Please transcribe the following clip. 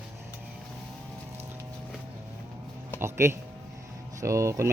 Okay. So kung